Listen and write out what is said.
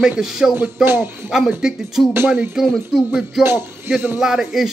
Make a show with thong. I'm addicted to money, going through withdrawal. There's a lot of issues.